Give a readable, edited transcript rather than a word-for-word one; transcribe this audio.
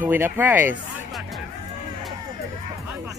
Win a prize.